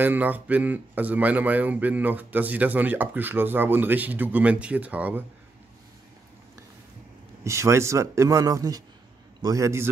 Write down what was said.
Nach bin, also meiner Meinung bin noch, dass ich das noch nicht abgeschlossen habe und richtig dokumentiert habe. Ich weiß zwar immer noch nicht, woher diese